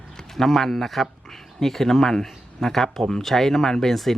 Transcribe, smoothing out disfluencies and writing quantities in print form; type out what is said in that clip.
น้ำมันนะครับ นี่คือน้ำมันนะครับ ผมใช้น้ำมันเบนซิน